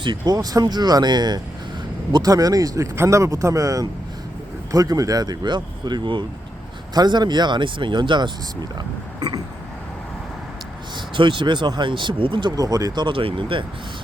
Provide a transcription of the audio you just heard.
수 있고 3주 안에 못하면, 이렇게 반납을 못하면 벌금을 내야 되고요. 그리고 다른 사람 예약 안 했으면 연장할 수 있습니다. 저희 집에서 한 15분 정도 거리에 떨어져 있는데.